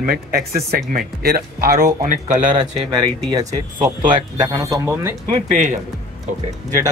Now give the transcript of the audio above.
Helmet access segment, এর আরো অনেক কালার আছে, ভ্যারাইটি আছে, সব তো এক দেখানো সম্ভব নেই, তুমি পেয়ে যাবে। ওকে। যেটা।